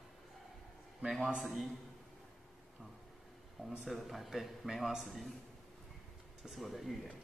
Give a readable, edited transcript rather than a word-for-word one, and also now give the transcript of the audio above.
梅花11，啊，红色的牌背，梅花11，这是我的预言。